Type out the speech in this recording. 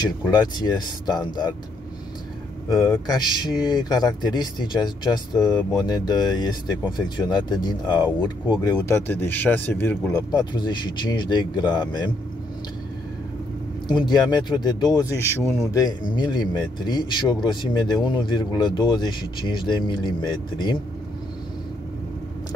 Circulație standard. Ca și caracteristici, această monedă este confecționată din aur cu o greutate de 6,45 de grame, un diametru de 21 de milimetri și o grosime de 1,25 de milimetri.